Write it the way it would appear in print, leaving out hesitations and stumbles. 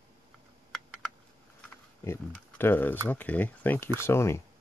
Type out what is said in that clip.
It does. Okay, thank you, Sony.